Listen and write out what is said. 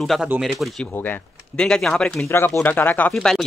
लूटा था, दो मेरे को रिसीव हो गए। Then guys यहाँ पर एक मिंत्रा का प्रोडक्ट आ रहा है, काफी पहले।